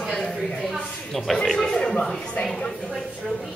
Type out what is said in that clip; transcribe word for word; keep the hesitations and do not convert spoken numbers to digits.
Not my favourite.